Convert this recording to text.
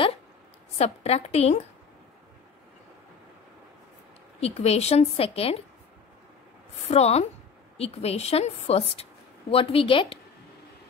Subtracting equation second from equation first, what we get?